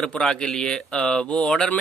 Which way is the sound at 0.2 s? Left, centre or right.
Centre.